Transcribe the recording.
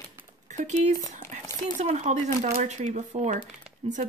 cookies. I've seen someone haul these on Dollar Tree before and said